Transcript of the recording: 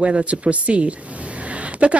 Whether to proceed. The